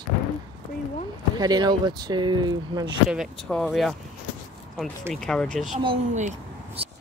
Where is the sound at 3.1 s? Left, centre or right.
Centre.